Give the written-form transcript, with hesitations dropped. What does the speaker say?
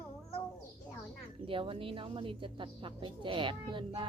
เดี๋ยววันนี้น้องมารีจะตัดผักไปแจกเพื่อนบ้าน